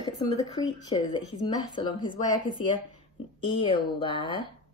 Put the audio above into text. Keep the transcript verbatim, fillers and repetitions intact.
Look at some of the creatures that he's met along his way. I can see a, an eel there.